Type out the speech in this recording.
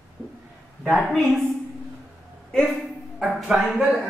That means if a triangle